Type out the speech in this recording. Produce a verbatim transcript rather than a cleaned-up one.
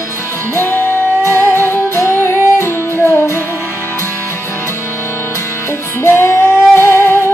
Never enough. It's never.